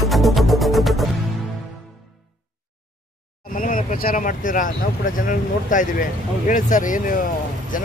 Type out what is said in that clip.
ಮನೆ ಮನೆ ಪ್ರಚಾರ ಮಾಡ್ತೀರಾ, ನಾವು ಕೂಡ ಜನರನ್ನು ನೋಡ್ತಾ ಇದ್ದೀವಿ. ಹೇಳಿ ಸರ್, ಏನು ಜನ?